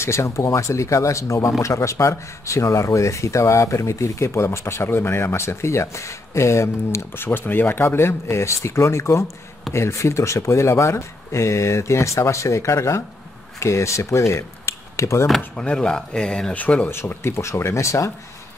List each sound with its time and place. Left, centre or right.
0.0 s speech: left
7.2 s speech: left
15.5 s speech: centre
16.6 s speech: left
16.9 s speech: left